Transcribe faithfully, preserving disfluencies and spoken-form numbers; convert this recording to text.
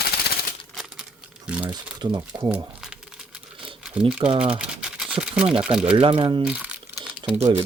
분말 스프도 넣고, 보니까 스프는 약간 열라면 정도의.